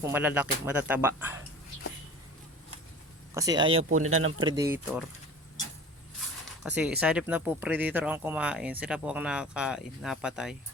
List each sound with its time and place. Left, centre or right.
0.0 s speech: centre
3.3 s speech: centre
3.8 s speech: right
4.4 s speech: centre
6.6 s speech: centre